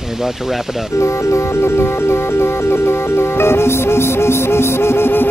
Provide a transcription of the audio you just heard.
We're about to wrap it up.